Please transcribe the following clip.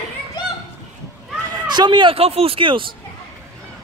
Show me your kung fu skills.